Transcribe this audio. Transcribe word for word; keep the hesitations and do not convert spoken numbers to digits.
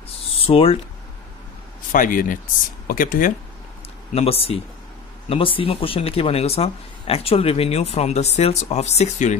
Sold five units. Okay, up to here. Number C. Number C मा क्वेसनले के भनेको छ? Actual revenue from the sales of six unit.